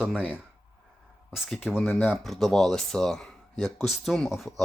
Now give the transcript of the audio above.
Штани, оскільки вони не продавалися як костюм,